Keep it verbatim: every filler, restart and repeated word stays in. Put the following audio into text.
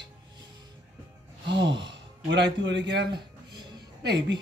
Oh, would I do it again? Maybe.